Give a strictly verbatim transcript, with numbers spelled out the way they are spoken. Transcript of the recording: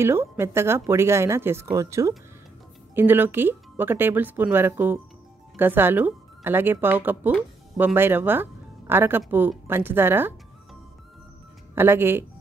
మెత్తగా పొడిగా అయినా చేసుకోవచ్చు. ఇందులోకి ఒక టేబుల్ స్పూన్ వరకు గసాలు, అలాగే పావు కప్పు బొంబాయి రవ్వ, అరకప్పు పంచదార, అలాగే.